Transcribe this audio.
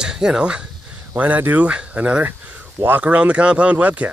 You know, why not do another walk around the compound webcast?